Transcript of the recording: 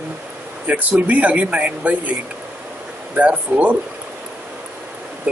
X will be again 9 by 8. Therefore, the